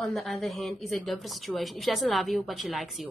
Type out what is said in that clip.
On the other hand, is a different situation. If she doesn't love you, but she likes you.